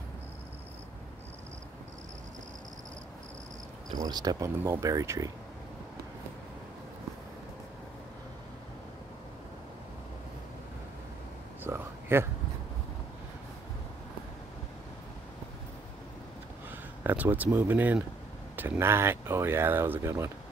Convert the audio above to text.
Don't want to step on the mulberry tree. So, yeah. That's what's moving in tonight. Oh, yeah, that was a good one.